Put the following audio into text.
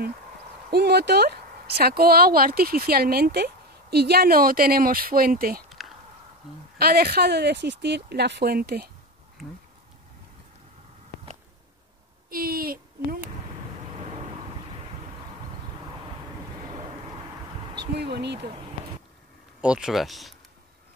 Un motor sacó agua artificialmente y ya no tenemos fuente. Ha dejado de existir la fuente. Y nunca. Es muy bonito. Otra vez.